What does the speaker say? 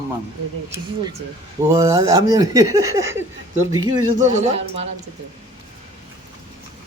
ঠিকই বলছে। ও, আমি জানি তোর ঠিকই হয়েছে তো দাদা। আর মারাচ্ছে তো।